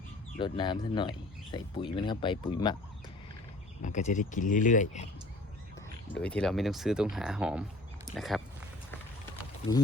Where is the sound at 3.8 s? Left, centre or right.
Left.